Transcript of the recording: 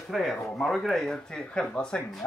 Träramar och grejer till själva sängar.